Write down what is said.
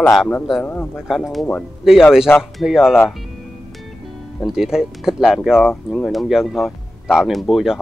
Làm lắm, tại nó không phải khả năng của mình. Lý do vì sao? Lý do là mình chỉ thấy thích làm cho những người nông dân thôi, tạo niềm vui cho họ.